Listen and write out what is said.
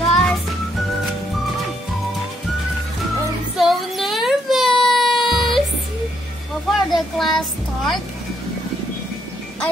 Guys, I'm so nervous. Before the class start, I